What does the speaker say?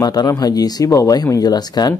Mataram Haji Sibawaih menjelaskan,